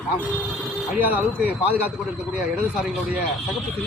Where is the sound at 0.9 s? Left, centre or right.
Right.